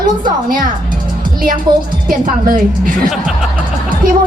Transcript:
ลูกสองเนี่ย เลี้ยงปุ๊บเปลี่ยนฝั่งเลย พี่พูด